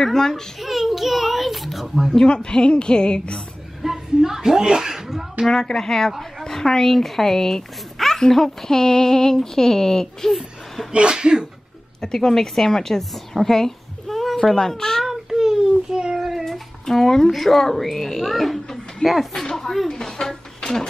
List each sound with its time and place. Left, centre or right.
0.0 s speech: centre
0.6 s a child's voice: centre
2.1 s a woman's voice: left
3.8 s a sound: centre
5.5 s speech: centre
10.9 s speech: right
12.0 s speech: centre
13.3 s a sound: centre
15.0 s child singing: centre
16.4 s speech: centre
19.0 s a woman's voice: left
19.4 s a sound: centre